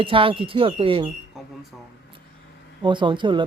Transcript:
ช้างกี่เชือกตัวเอง ของผมสอง โอ้สองเชือกเหรอ